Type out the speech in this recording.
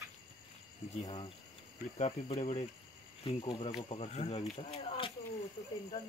जी हाँ, ये काफ़ी बड़े बड़े किंग कोबरा को पकड़ चुके हैं अभी तक।